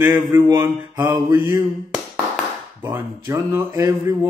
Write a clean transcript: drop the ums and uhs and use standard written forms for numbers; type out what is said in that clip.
Everyone, how are you? Buongiorno, everyone.